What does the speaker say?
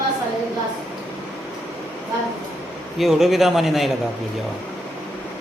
एवढं बी दामाने नाही लागा आपलं जेवण.